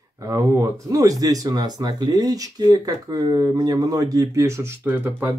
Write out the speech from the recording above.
Вот. Ну, здесь у нас наклеечки, как мне многие пишут, что это